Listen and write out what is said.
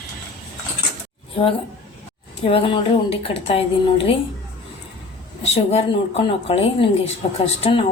ಇವಾಗ ನೋಡ್ರಿ, ಉಂಡೆ ಕಟ್ತಾ ಇದ್ದೀನಿ ನೋಡ್ರಿ. ಶುಗರ್ ನೋಡ್ಕೊಂಡು ಹಾಕೊಳ್ಳಿ, ನಿಮ್ಗೆ ಎಷ್ಟು ಬೇಕಷ್ಟು. ನಾವು.